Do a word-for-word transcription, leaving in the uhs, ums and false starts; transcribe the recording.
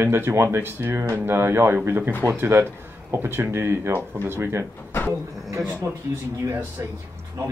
That you want next to you, and uh, yeah, you'll be looking forward to that opportunity, yeah, from this weekend. Coach not using you as a.